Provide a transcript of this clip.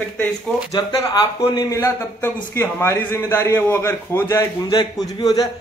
सकते हैं इसको। जब तक आपको नहीं मिला तब तक उसकी हमारी जिम्मेदारी है। वो अगर खो जाए, गुम जाए, कुछ भी हो जाए।